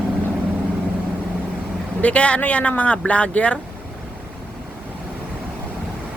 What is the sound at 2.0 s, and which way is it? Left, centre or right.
Speech, left.